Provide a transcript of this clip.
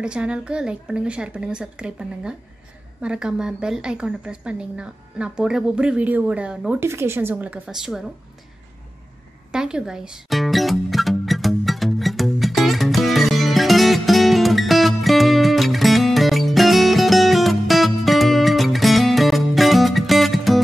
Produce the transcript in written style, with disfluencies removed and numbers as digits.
சேனலுக்கு லைக் பண்ணுங்கள், ஷேர் பண்ணுங்கள், சப்ஸ்கிரைப் பண்ணுங்கள். மறக்காமல் பெல் ஐக்கானை ப்ரெஸ் பண்ணிங்கன்னா நான் போடுற ஒவ்வொரு வீடியோவோட நோட்டிஃபிகேஷன்ஸ் உங்களுக்கு ஃபஸ்ட்டு வரும். Thank you guys.